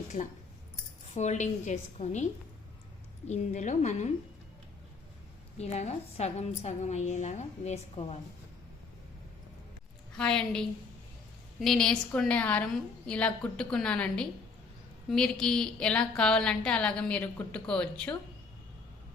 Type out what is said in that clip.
ఇట్లా ఫోల్డింగ్ చేసుకొని ఇందులో మనం ఇలాగా సగం సగం అయ్యేలాగా వేసుకోవాలి. హాయ్ అండి, నేను వేసుకునే హారం ఇలా కుట్టుకున్నానండి. మీరుకి ఎలా కావాలంటే అలాగ మీరు కుట్టుకోవచ్చు.